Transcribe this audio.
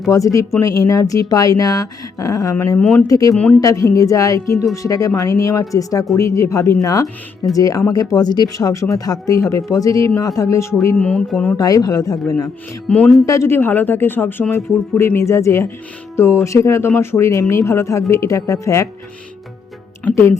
Positive কোনো energy পাই না, মানে মন থেকে মনটা ভেঙে যায়। কিন্তু সেটাকে মানিয়ে নেওয়ার চেষ্টা করি যে ভাবি না যে আমাকে পজিটিভ সবসময় থাকতেই হবে। পজিটিভ না থাকলে শরীর মন কোনোটাই ভালো থাকবে না। মনটা যদি ভালো থাকে সবসময় ফুরফুরে মেজাজে, তো সেখানে তোমার শরীর এমনিই ভালো থাকবে, এটা একটা ফ্যাক্ট।